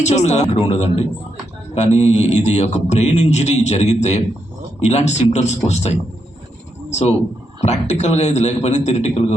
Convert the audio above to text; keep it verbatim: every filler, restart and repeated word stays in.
యాక్చువల్గా ఇక్కడ ఉండదండి, కానీ ఇది ఒక బ్రెయిన్ ఇంజరీ జరిగితే ఇలాంటి సిమ్టమ్స్ వస్తాయి. సో ప్రాక్టికల్గా ఇది లేకపోయినా థియరిటికల్గా.